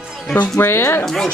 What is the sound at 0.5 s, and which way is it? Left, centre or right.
Speech, left.